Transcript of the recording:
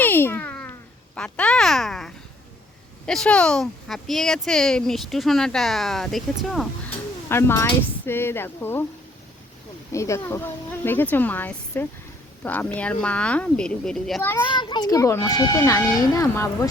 পাতা এসো, হাঁপিয়ে গেছে মিষ্টু সোনাটা, দেখেছো? আর মা এসছে, দেখো, এই দেখো, দেখেছো মা এসছে। তো আমি আর মা বেরু বেরু যাচ্ছি। আজকে বরমশাইকে না নিয়েই না মা বাবার।